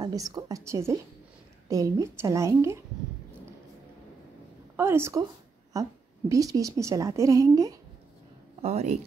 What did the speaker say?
अब इसको अच्छे से तेल में चलाएंगे और इसको अब बीच बीच में चलाते रहेंगे और एक।